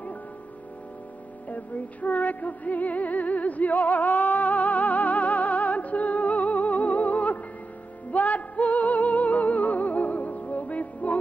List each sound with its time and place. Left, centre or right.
1.5 s music: left